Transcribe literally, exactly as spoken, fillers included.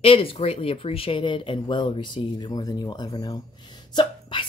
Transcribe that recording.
It is greatly appreciated and well received, more than you will ever know. So, bye.